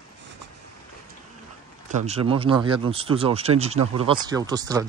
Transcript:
Także można jadąc tu zaoszczędzić na chorwackiej autostradzie.